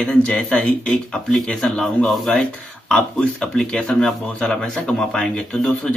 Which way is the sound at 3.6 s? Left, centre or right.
Centre.